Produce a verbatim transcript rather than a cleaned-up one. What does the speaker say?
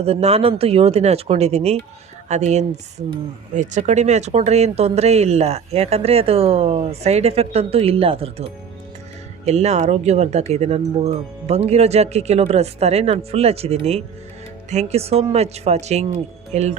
ಅದು ನಾನಂತೂ ಏಳು ದಿನ ಹಚ್ಕೊಂಡಿದ್ದೀನಿ. ಅದು ಏನು ಹೆಚ್ಚು ಕಡಿಮೆ ಹಚ್ಕೊಂಡ್ರೆ ಏನು ತೊಂದರೆ ಇಲ್ಲ, ಯಾಕಂದರೆ ಅದು ಸೈಡ್ ಎಫೆಕ್ಟ್ ಅಂತೂ ಇಲ್ಲ ಅದರದ್ದು. ಎಲ್ಲ ಆರೋಗ್ಯವರ್ಧಕ ಇದೆ. ನಾನು ಬಂಗಿರೋ ಜಾಗಕ್ಕೆ ಕೆಲವೊಬ್ರು ಹಚ್ತಾರೆ, ನಾನು full ಹಚ್ಚಿದ್ದೀನಿ. Thank you so much watching. ಎಲ್ಲರೂ.